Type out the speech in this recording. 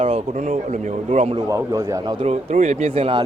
တော့ကိုတွန်းတို့အဲ့လိုမျိုးလိုတော့မလိုပါဘူးပြောစရာ။နောက်သူတို့တွေပြင်ဆင်လာ။